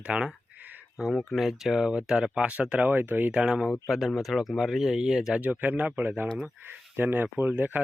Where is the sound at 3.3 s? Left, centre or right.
Centre.